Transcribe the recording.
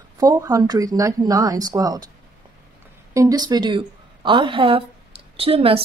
499 squared. In this video, I have two methods.